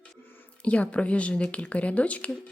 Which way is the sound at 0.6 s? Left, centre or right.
Left.